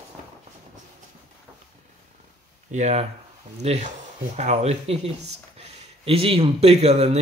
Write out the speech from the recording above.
Yeah, wow, he's even bigger than